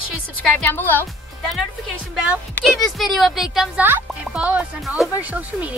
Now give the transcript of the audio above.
Sure you subscribe down below. Hit that notification bell. Give this video a big thumbs up. And follow us on all of our social media.